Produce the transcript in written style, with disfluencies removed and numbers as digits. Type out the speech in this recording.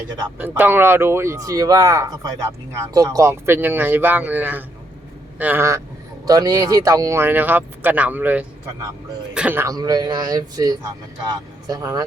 จะดับหรือเปล่า ต้องรอดูอีกทีว่า ถ้าไฟดับนี่งาน กกอกเป็นยังไงบ้างเลยนะ นะฮะ โอ้โห ตอนนี้ที่เตางอยนะครับ กระหน่ำเลย กระหน่ำเลย กระหน่ำเลยนะ FC สถานการณ์ สถาน